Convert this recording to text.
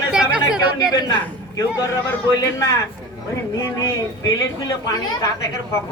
যাবেন না, কেউ নিবেন না, কেউ কারোর আবার বললেন না, ওরে নে নে, প্লেট গুলো পানি দাঁত একের।